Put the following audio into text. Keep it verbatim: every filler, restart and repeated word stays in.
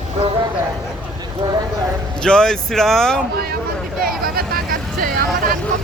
জয় শ্রীরাম। আমার দিকে এইভাবে তাকাচ্ছে, আমার।